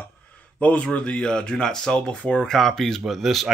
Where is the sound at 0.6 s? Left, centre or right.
Centre.